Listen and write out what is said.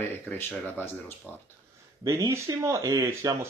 E crescere la base dello sport. Benissimo, e siamo